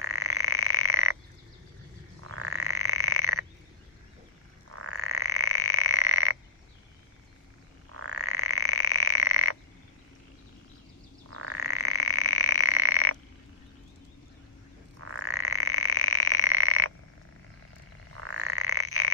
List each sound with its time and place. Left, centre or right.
0.0 s frog: right
2.2 s frog: right
4.6 s frog: right
7.9 s frog: right
11.2 s frog: right
15.0 s frog: right
18.2 s frog: right